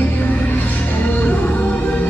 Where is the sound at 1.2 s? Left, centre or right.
Left.